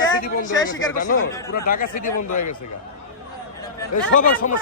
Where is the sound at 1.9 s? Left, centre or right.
Left.